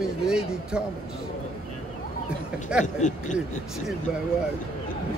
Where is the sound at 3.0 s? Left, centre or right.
Left.